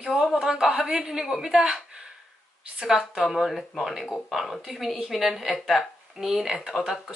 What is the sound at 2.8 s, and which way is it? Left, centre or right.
Speech, centre.